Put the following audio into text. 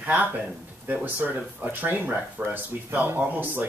Happened that was sort of a train wreck for us. We felt almost like